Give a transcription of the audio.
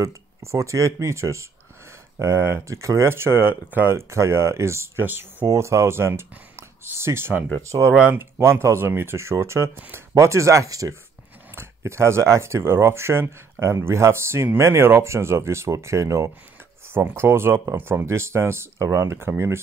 48 meters. The Klyuchevskaya is just 4,600, so around 1,000 meters shorter, but is active. It has an active eruption, and we have seen many eruptions of this volcano from close up and from distance around the community.